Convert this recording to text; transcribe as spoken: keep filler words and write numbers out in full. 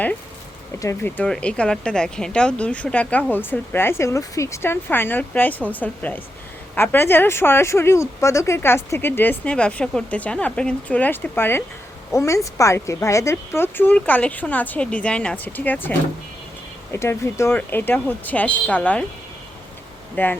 এটার ভিতর এই কালারটা দেখেন, এটাও দুশো টাকা হোলসেল প্রাইস। এগুলো fixed and final price, wholesale price. আপনারা যারা সরাসরি উৎপাদকের কাছ থেকে ড্রেস নিয়ে ব্যবসা করতে চান, আপনারা কিন্তু চলে আসতে পারেন ওমেন্স পার্কে। ভাইয়াদের প্রচুর কালেকশন আছে, ডিজাইন আছে, ঠিক আছে? এটার ভিতর এটা হচ্ছে অ্যাশ কালার, দেন।